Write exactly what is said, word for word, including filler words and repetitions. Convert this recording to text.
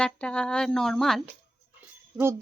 একটা নর্মাল রোদ।